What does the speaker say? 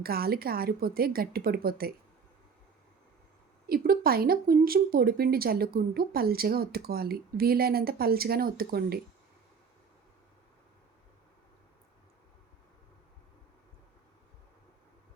గాలికి ఆరిపోతే గట్టి పడిపోతాయి. ఇప్పుడు పైన కొంచెం పొడిపిండి జల్లుకుంటూ పల్చగా ఒత్తుకోవాలి. వీలైనంత పల్చగానే ఒత్తుకోండి.